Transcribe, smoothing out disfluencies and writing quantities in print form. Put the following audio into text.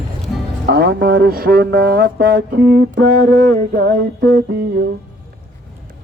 আমার সোনা পাখিটারে গাইতে দিও।